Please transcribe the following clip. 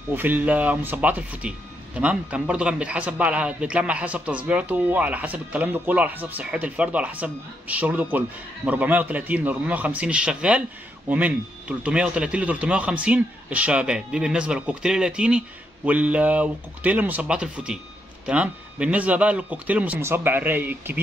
وفي المصبعات الفوتيه. تمام. كان برضو كان بيتحسب بقى على بيتلم على حسب تصبيعته وعلى حسب الكلام ده كله، على حسب صحة الفرد وعلى حسب الشغل ده كله. من 430 ل 450 الشغال، ومن 330 ل 350 الشبابات. دي بالنسبة للكوكتيل اللاتيني والكوكتيل المصبعات الفوتيه. تمام. بالنسبة بقى للكوكتيل المصبع الرايق الكبير.